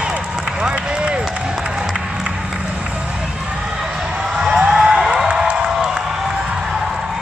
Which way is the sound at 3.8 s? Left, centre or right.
Centre.